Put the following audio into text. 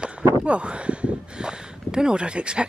Well, don't know what I'd expect.